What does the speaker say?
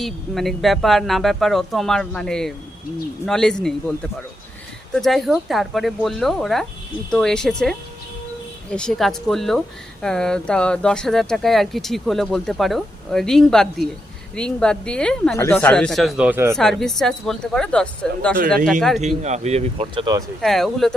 মানে ব্যাপার না ব্যাপার অত আমার মানে নলেজ নেই বলতে পারো। তো যাই হোক, তারপরে বললো ওরা, তো এসেছে, এসে কাজ করলো। তা 10,000 টাকায় আর কি ঠিক হলো বলতে পারো, রিং বাদ দিয়ে মানে 10,000 টাকা। সার্ভিস চার্জ বলতে পারো 10,000 টাকা আর কি। হাবিজাবি খরচা তো আছে। হ্যাঁ, ওগুলো তো।